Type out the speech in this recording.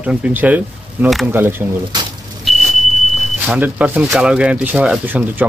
Print শাড়ির নতুন কালেকশনগুলো 100% কালার গ্যারান্টি সহ এত সুন্দর।